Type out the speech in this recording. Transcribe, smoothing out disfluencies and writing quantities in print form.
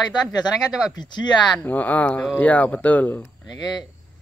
Itu kan biasanya kan cuma bijian. Heeh, iya betul. Ini.